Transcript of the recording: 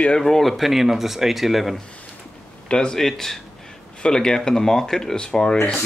The overall opinion of this 811, does it fill a gap in the market as far as